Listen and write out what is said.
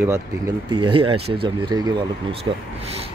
के बाद पिघलती है या ऐसे जमी रहेगी मालूम नहीं उसका।